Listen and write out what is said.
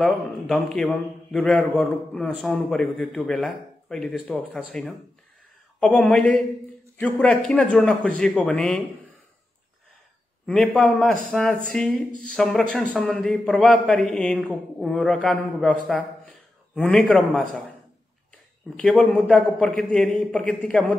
धम्की एवं दुर्व्यवहार गर्नु सहनु परेको थियो त्यो बेला। अहिले त्यस्तो अवस्था छैन। अब मैले यो कुरा किन जोड्न खोजिएको भने नेपालमा साक्षी संरक्षण सम्बन्धी प्रभावकारी ऐनको र कानुनको व्यवस्था हुने क्रममा छ। केवल मुद्दाको प्रकृति हेरी प्रकृतिका।